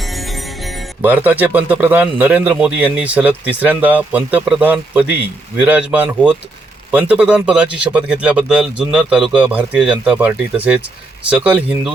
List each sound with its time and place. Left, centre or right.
0.0 s speech: centre